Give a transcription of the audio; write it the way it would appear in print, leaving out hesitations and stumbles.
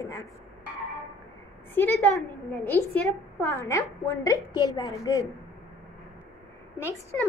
சிறுதானியங்களில் சிறப்பான ஒன்று கேழ்வரகு. நெக்ஸ்ட்.